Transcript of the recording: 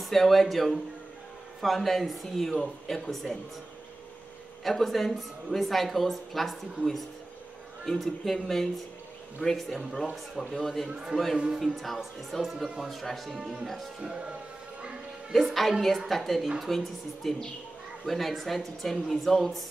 Serwaa, founder and CEO of Ecocent. Ecocent recycles plastic waste into pavement, bricks and blocks for building, floor and roofing tiles, and sells to the construction industry. This idea started in 2016 when I decided to turn results